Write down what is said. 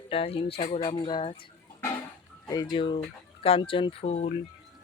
একটা হিমসাগর আম গাছ, এই যে কাঞ্চন ফুল।